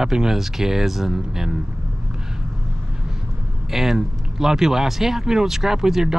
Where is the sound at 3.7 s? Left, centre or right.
Centre.